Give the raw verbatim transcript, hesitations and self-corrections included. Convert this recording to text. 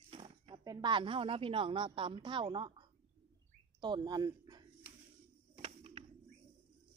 เป็นบ้านเฮาเนาะพี่น้องเนาะตำเท่าเนาะ ต้นอัน